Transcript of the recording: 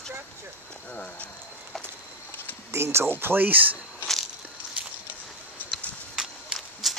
Dean's old place.